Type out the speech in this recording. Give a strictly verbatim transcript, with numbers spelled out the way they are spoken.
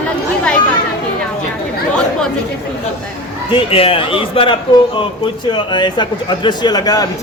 अलग ही वाइब आ जाती है यहाँ पे आके, बहुत पॉजिटिव फील होता है। जी, अ, इस बार आपको अ, कुछ अ, ऐसा कुछ अदृश्य लगा?